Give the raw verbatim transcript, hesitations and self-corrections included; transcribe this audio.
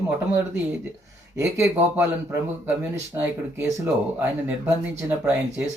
మొట్టమొదటిది ఏకే గోపాలన్ ప్రముఖ కమ్యూనిస్ట్ నాయకుడి కేసులో ఆయన నిర్బంధించినప్పుడు ఆయన చేసిన.